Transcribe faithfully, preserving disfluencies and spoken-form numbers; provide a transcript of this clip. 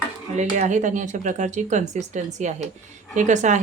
आलेले आहेत आणि अशा प्रकारची कन्सिस्टन्सी आहे. हे कसं आहे?